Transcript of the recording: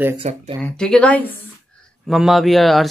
देख सकते हैं। ठीक है गाइस, मम्मा अभी।